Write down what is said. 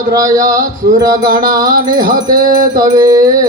સુરગણા નિહતે તવે.